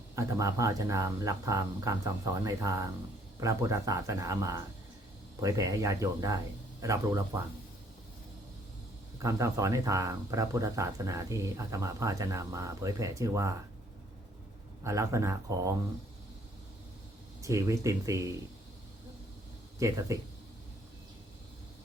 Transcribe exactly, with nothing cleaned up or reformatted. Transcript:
อาตมาภาพจะนำหลักธรรมคำสั่งสอนในทางพระพุทธศาสนามา เผยแผ่ให้ญาติโยมได้รับรู้รับฟัง คำสั่งสอนในทางพระพุทธศาสนาที่อาตมาภาพจะนำมาเผยแผ่ชื่อว่า ลักษณะของ ชีวิตินทรีย์ เจตสิก